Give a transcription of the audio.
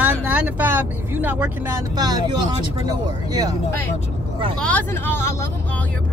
9 to 5. If you're not working 9 to 5, you're an entrepreneur. Yeah. Right. Right. Flaws and all, I love them all. You're